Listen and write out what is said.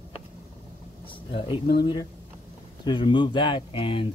8 millimeter. So just remove that and